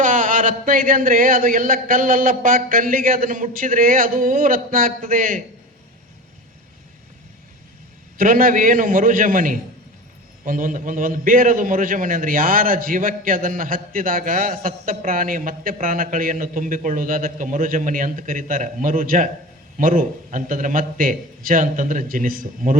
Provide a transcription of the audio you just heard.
ಆ ರತ್ನ ಇದೆ ಅಂದ್ರೆ ಅದು ಎಲ್ಲ ಕಲ್ಲಲ್ಲಪ್ಪ, ಕಲ್ಲಿಗೆ ಅದನ್ನು ಮುಚ್ಚಿದ್ರೆ ಅದು ರತ್ನ ಆಗ್ತದೆ. ತೃಣವೇನು ಮರುಜಮನಿ, ಒಂದು ಒಂದು ಒಂದು ಒಂದು ಬೇರದು ಮರುಜಮನಿ ಅಂದ್ರೆ ಯಾರ ಜೀವಕ್ಕೆ ಅದನ್ನು ಹತ್ತಿದಾಗ ಸತ್ತ ಪ್ರಾಣಿ ಮತ್ತೆ ಪ್ರಾಣ ಕಳೆಯನ್ನು ತುಂಬಿಕೊಳ್ಳುವುದು, ಅದಕ್ಕೆ ಮರುಜಮನಿ ಅಂತ ಕರೀತಾರೆ. ಮರುಜ, ಮರು ಅಂತಂದ್ರೆ ಮತ್ತೆ, ಜ ಅಂತಂದ್ರೆ ಜನಿಸು, ಮರು.